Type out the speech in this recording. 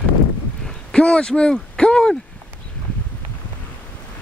Come on, Shmoo. Come on.